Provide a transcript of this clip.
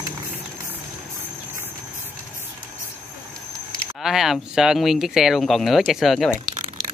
Đó, thấy không? Sơn nguyên chiếc xe luôn, còn nửa chai sơn các bạn.